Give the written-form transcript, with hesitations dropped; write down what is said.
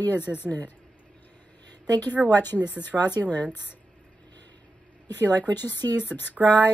Is, isn't it? Thank you for watching. This is Rossie Lentz. If you like what you see, subscribe.